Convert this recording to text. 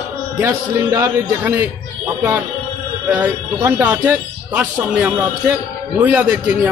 Gas cylinder যেখানে আপনার দোকানটা আছে তার সামনে আমরা আজকে মহিলাদেরকে নিয়ে।